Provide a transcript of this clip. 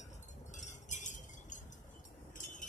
(no speech)